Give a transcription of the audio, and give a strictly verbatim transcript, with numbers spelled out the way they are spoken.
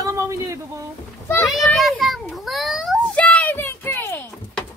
Tell them what we need, boo-boo. We got some glue, shaving cream.